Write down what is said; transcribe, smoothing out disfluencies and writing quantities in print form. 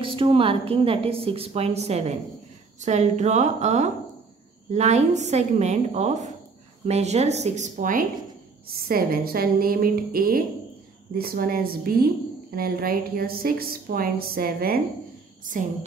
Next two marking, that is 6.7. So I'll draw a line segment of measure 6.7. So I'll name it A, this one as B, and I'll write here 6.7 cm.